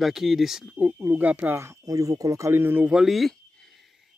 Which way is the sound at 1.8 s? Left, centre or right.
Right.